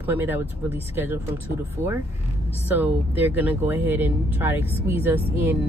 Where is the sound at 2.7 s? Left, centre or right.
Centre.